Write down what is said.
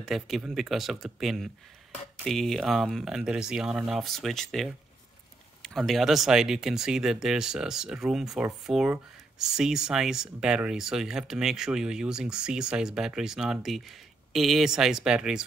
They've given because of the pin. And there is the on and off switch there. On the other side, you can see that there's room for 4 C-size batteries. So you have to make sure you're using C-size batteries, not the AA size batteries.